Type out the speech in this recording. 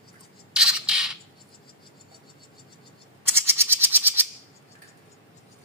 (no speech)